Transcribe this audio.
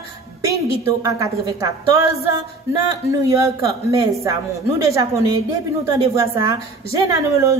Bingito a 94 nan New York, mes amours. Nou deja konnen, depi nou tande vwa sa, Jena Numelo.